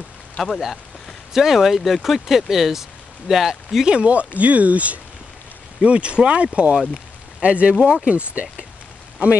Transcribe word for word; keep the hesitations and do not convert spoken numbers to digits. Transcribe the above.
How about that? So anyway, the quick tip is that you can use your tripod as a walking stick. I mean,